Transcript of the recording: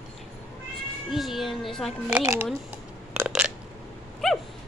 Easy, and it's like a mini one. Okay.